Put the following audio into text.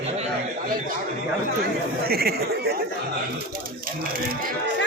ஆனாலும் ஒரு சின்ன வேண்டுகோள்.